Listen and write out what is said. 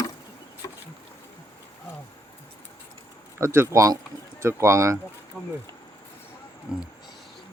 เจอกวาง เจอกวางอ่ะ